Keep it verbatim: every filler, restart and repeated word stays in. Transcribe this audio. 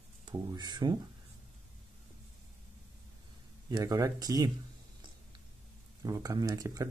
Puxo. E agora aqui, eu vou caminhar aqui pra